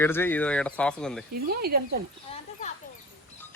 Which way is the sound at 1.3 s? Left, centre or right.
Right.